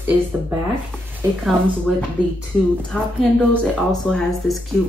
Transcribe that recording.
Is the back. It comes with the two top handles. It also has this cute